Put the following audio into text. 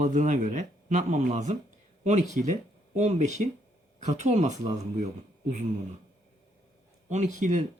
Olmadığına göre ne yapmam lazım? 12 ile 15'in katı olması lazım bu yolun uzunluğunu. 12 ile